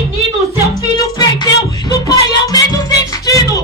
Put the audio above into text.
Menino, seu filho perdeu, do pai é o mesmo destino.